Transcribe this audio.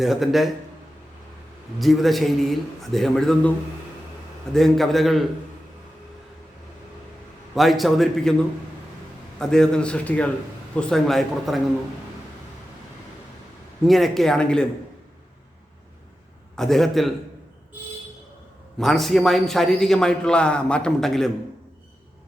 അദ്ദേഹത്തിന്റെ ജീവിതശൈലിയിൽ അദ്ദേഹം എഴുതുന്നു, അദ്ദേഹം കവിതകൾ വായിച്ചവതരിപ്പിക്കുന്നു, അദ്ദേഹത്തിന്റെ സൃഷ്ടികൾ പുസ്തകങ്ങളായി പുറത്തിറങ്ങുന്നു. ഇങ്ങനെയൊക്കെയാണെങ്കിലും അദ്ദേഹത്തിൽ മാനസികമായും ശാരീരികമായിട്ടുള്ള മാറ്റമുണ്ടെങ്കിലും.